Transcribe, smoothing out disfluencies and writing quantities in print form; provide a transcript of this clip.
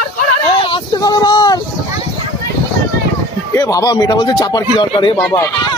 আসতে পারো। এ বাবা, মেয়েটা বলছে চাপার কি দরকার। এ বাবা।